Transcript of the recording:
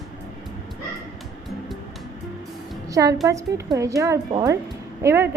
4-5 minute হয়ে যাওয়ার পর এবার।